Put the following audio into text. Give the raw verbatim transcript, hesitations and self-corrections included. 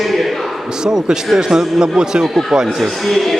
Салкоч теж на, на боці окупантів.